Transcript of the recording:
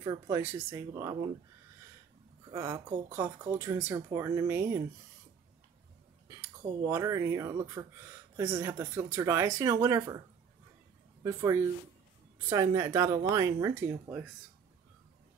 For a place, you say, well, I want cold coffee, cold drinks are important to me, and cold water, and look for places that have the filtered ice, whatever, before you sign that dotted line renting a place.